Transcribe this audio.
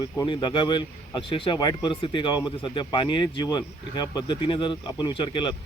कोणी दगावेल. अक्षरशः वाईट परिस्थिती आहे गावामध्ये सध्या. पाणी हे जीवन ह्या पद्धतीने जर आपण विचार केला.